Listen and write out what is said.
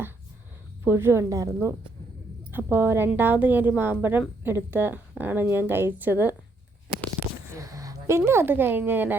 പുഴു ഉണ്ടായിരുന്നു. അപ്പോൾ രണ്ടാമത് ഞാനൊരു മാമ്പഴം എടുത്ത് ആണ് ഞാൻ കഴിച്ചത്. പിന്നെ അത് കഴിഞ്ഞ് ഞാൻ.